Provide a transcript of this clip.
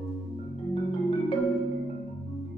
(no speech)